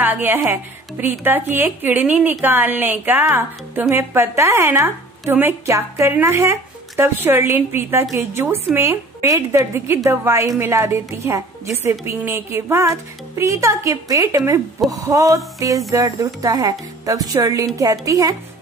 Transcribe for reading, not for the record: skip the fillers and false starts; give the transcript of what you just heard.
आ गया है प्रीता की एक किडनी निकालने का। तुम्हें पता है ना तुम्हें क्या करना है? तब शर्लिन प्रीता के जूस में पेट दर्द की दवाई मिला देती है, जिसे पीने के बाद प्रीता के पेट में बहुत तेज दर्द उठता है। तब शर्लिन कहती है,